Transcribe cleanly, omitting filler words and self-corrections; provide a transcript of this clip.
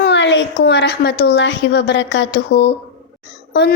അലൈക്കും വറഹ്മത്തുള്ളാഹി വബറകാതുഹു.